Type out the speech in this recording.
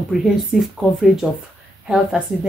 Comprehensive coverage of health accident.